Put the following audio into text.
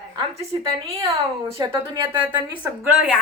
आमच्या सीतानी शेतातून येता येताना सगळं.